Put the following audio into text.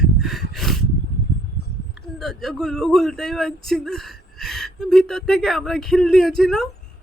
দরজা খুলবো, খুলতেই পারছি না। ভিতর থেকে আমরা খিল দিয়েছিলাম।